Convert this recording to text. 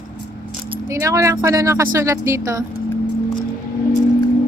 Tingnan ko lang kung ano nakasulat dito.